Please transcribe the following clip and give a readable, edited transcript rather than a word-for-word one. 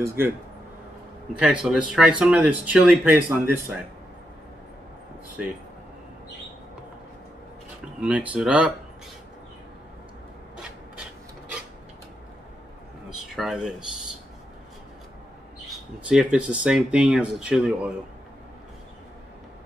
It's good. Okay, so let's try some of this chili paste on this side. Let's see. Mix it up. Let's try this. Let's see if it's the same thing as the chili oil.